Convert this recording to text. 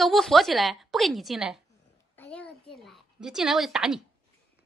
屋锁起来，不给你进来。我要进来。你进来我就打你。